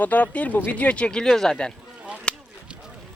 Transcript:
Fotoğraf değil bu. Video çekiliyor zaten.